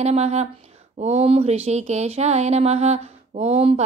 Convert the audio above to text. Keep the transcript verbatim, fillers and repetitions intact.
నమః. ఓం హృషికేశాయ నమః. ఓం.